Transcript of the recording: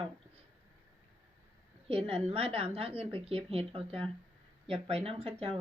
เห็นอันมาดามทางอื่นไปเก็บเห็ดแล้วจ้า อยากไปนำเขาเจ้า